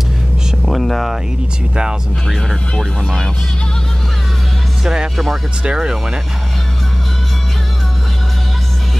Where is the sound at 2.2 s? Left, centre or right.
Centre.